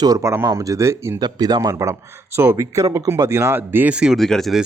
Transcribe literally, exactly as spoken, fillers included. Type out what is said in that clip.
ஒரு படமாக அமைஞ்சது இந்த பிதாமகன் படம். ஸோ விக்ரமுக்கும் பார்த்தீங்கன்னா தேசிய விருது கிடைச்சது.